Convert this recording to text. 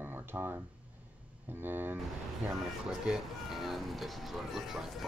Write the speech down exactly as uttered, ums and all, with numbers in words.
One more time. And then here I'm gonna click it, and this is what it looks like.